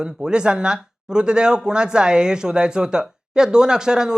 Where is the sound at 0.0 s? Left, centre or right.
Centre.